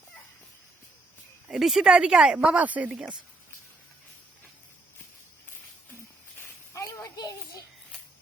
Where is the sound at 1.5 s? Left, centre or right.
Centre.